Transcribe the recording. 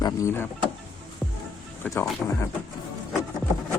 แบบนี้นะครับ ก็จะออกมาแล้วครับ